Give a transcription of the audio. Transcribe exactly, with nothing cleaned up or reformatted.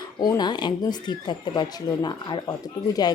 ও না একদম স্থির থাকতে পারছিল না, আর অতটুকু জায়গা।